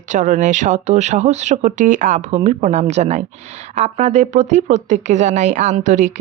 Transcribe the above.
চরণে শত সহস্র কোটি আভূমির প্রণাম জানাই। আপনাদের প্রতি প্রত্যেককে জানাই আন্তরিক।